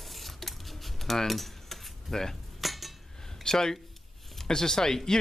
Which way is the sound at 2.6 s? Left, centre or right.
Centre.